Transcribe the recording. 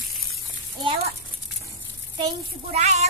Ela tem que segurar ela.